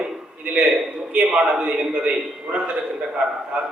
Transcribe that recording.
இதிலே முக்கியமானது என்பதை உணர்ந்திருக்கின்ற காரணத்தால்.